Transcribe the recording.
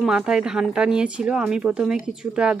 মাথায় ধানটা নিয়েছিল। আমি প্রথমে কিছুটা